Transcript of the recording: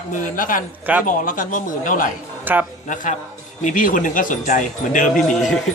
หมื่นแล้วกัน ครับ ไม่บอกแล้วกันว่าหมื่นเท่าไหร่ ครับ นะครับ มีพี่คนหนึ่งก็สนใจเหมือนเดิมพี่หมี